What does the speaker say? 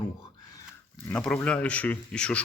Рух. Направляющую еще.